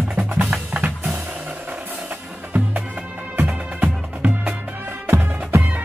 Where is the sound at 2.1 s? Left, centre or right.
Right.